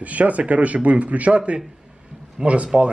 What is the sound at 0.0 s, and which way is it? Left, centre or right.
Speech, right.